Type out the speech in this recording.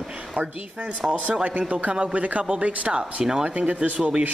Our defense also, I think they'll come up with a couple big stops. You know, I think that this will be a